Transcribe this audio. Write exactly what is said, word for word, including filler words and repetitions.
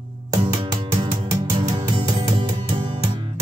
(no speech)